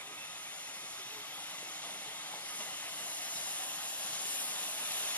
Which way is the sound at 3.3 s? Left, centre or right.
Left.